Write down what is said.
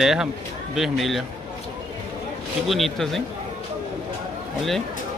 Terra vermelha. Que bonitas, hein? Olha aí.